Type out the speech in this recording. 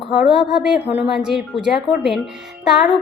ঘরোয়াভাবে হনুমানজির পূজা করবেন তার।